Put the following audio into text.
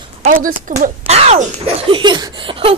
I'll just come up. Ow!